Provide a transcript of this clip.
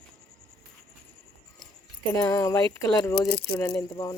ఇక్కడ white colour roses చూడండి ఎంత బాగున్నాయి.